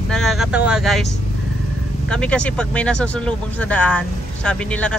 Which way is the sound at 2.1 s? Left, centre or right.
Centre.